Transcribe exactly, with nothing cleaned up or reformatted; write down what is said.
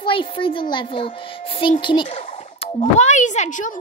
Halfway through the level, thinking it. Why is that jump?